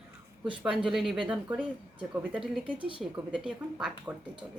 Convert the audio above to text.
পুষ্পাঞ্জলি নিবেদন করে যে কবিতাটি লিখেছি সেই কবিতাটি এখন পাঠ করতে চলেছি।